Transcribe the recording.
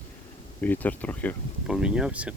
Вітер трохи помінявся.